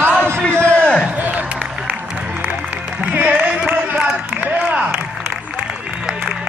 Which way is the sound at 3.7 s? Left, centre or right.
Right.